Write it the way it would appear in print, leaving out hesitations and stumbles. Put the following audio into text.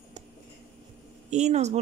Y nos